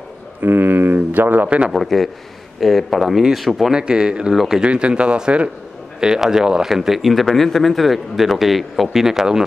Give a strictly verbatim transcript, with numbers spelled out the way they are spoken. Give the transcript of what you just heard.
Mm, ya vale la pena porque eh, para mí supone que lo que yo he intentado hacer eh, ha llegado a la gente, independientemente de, de lo que opine cada uno.